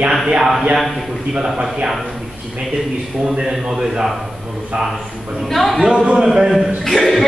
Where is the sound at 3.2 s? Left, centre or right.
Centre.